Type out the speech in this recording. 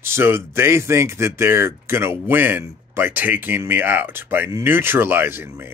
So they think that they're going to win by taking me out, by neutralizing me.